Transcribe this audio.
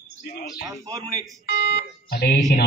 4 minutes. கடைசி.